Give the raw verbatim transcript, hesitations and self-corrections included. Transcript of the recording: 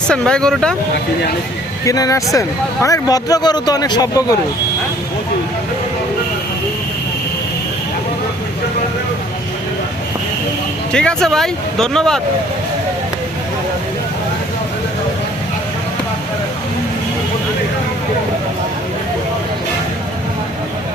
আসছেন ভাই গরুটা? কিনে আসছেন। অনেক ভদ্র গরু তো, অনেক সভ্য গরু। ঠিক আছে ভাই, ধন্যবাদ।